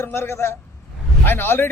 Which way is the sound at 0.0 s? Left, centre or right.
Left.